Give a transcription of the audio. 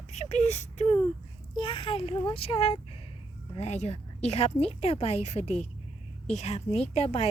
Bist du? Ja, hallo, Schatz. Ich hab nicht dabei für dich. Ich hab nicht dabei.